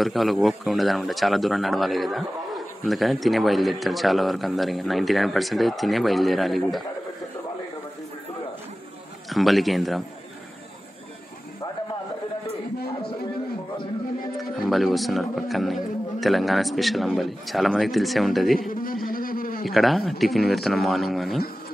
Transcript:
వరకు వాళ్ళకి ఓపిక ఉండదు అనమాట, చాలా దూరం నడవాలి కదా, అందుకని తినే బయలుదేరుతారు చాలా వరకు అందరు. 99% తినే బయలుదేరాలి కూడా. అంబలి కేంద్రం, అంబలి వస్తున్నారు పక్కనే, తెలంగాణ స్పెషల్ అంబలి చాలామందికి తెలిసే ఉంటుంది. ఇక్కడ టిఫిన్ పెడుతున్నాం మార్నింగ్ మార్నింగ్.